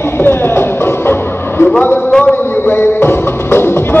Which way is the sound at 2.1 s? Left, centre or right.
Centre.